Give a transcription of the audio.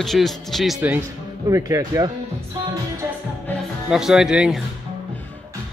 Cheese things. Umgekehrt, ja? Noch so ein Ding.